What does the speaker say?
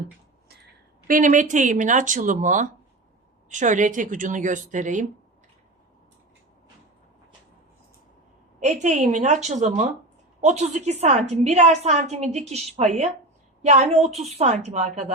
Benim eteğimin açılımı, şöyle etek ucunu göstereyim. Eteğimin açılımı 32 santim, birer santimi dikiş payı, yani 30 santim arkadaşlar.